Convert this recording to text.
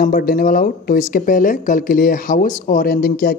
Number देने वाला हूँ। तो इसके पहले कल के लिए हाउस और एंडिंग क्या।